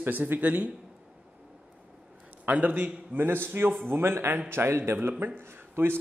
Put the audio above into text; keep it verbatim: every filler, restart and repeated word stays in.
Specifically under the Ministry of Women and Child Development. तो इस।